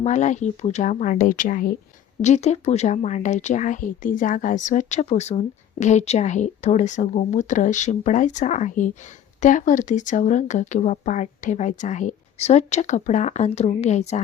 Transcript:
तुम्हाला ही पूजा मांडायची आहे. जिथे पूजा मांडायची आहे ती जागा स्वच्छ पुसून घ्यायची आहे. थोडंसं गोमूत्र शिंपडायचं आहे. त्यावरती चौरंग किंवा पाट ठेवायचा आहे. स्वच्छ कपडा अंथरून घ्यायचा.